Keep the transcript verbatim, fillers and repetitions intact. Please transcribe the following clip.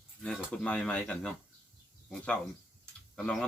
นี่ก็ขุดมาใหม่ๆกันเนาะ ของเช้า กำลัง